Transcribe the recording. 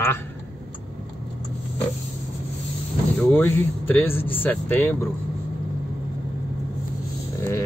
E hoje, 13 de setembro,